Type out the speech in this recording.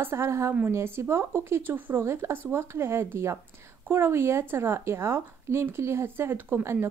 اسعارها مناسبة وكيتوفروا غير في الأسواق العادية. كرويات رائعة اللي يمكن لها تساعدكم.